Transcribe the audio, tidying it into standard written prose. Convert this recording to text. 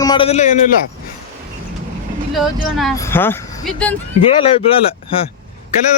ಮಾಡೋದಿಲ್ಲ, ಏನಿಲ್ಲ. ಇಲ್ಲ ಜೋಣ. ಹಾ. ಬಿದ್ದಂತ. ಬೀಳಲ್ಲ, ಬೀಳಲ್ಲ. ಹಾ, ಕಲೆ.